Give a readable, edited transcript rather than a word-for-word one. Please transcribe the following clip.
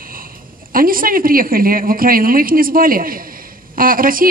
Они сами приехали в Украину, мы их не звали. А Россия